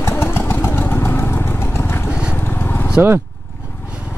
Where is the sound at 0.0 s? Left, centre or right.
Left.